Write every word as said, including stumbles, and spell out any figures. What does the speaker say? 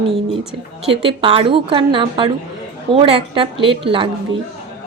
নিয়ে নিয়েছে। খেতে পারুক আর না পারুক, ওর একটা প্লেট লাগবেই।